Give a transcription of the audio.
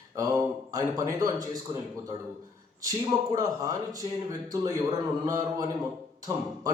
ఆయన పనేదో ఆయన చేసుకుని వెళ్ళిపోతాడు. చీమ కూడా హాని చేయని వ్యక్తుల్లో ఎవరైనా ఉన్నారు అని మొత్తం.